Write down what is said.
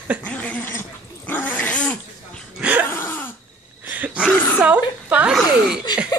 She's so funny.